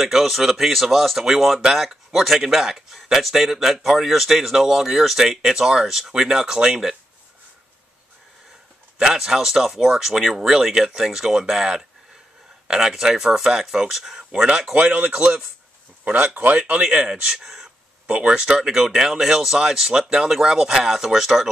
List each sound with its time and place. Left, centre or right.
0.0 s speech: centre
8.9 s speech: centre